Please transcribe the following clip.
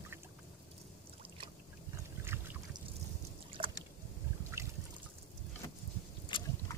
(no speech)